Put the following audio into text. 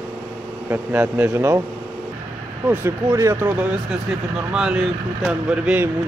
Kad net nežinau. Užsikūrė, atrodo viskas kaip ir normaliai, jokių ten varvėjimų.